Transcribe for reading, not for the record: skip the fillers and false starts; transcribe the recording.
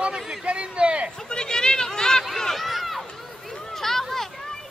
Get in there! Somebody get in on Marcus! Charlie!